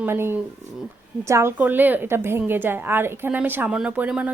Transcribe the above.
মানে জাল করলে এটা ভেঙে যায়। আর এখানে আমি সামান্য পরিমাণ।